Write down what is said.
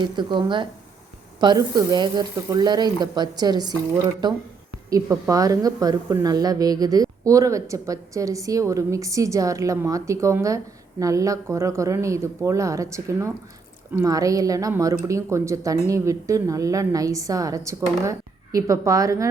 சேர்த்துக்கோங்க. பருப்பு வேகிறதுக்குள்ளார இந்த பச்சரிசி ஊறட்டும். இப்போ பாருங்கள், பருப்பு நல்லா வேகுது. ஊற வச்ச பச்சரிசியை ஒரு மிக்சி ஜாரில் மாற்றிக்கோங்க. நல்லா கொர கொரன்னு இது போல் அரைச்சிக்கணும். அரையலைன்னா மறுபடியும் கொஞ்சம் தண்ணி விட்டு நல்லா நைஸாக அரைச்சிக்கோங்க. இப்போ பாருங்கள்.